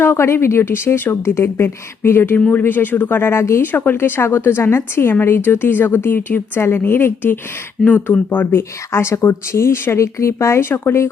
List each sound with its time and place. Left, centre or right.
0.0 s speech: left
1.1 s a woman's voice: left
3.6 s a woman's voice: left
5.5 s a woman's voice: left
8.5 s speech: left